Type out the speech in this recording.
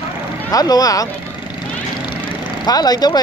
Hết luôn hả? Phá lên chút đi.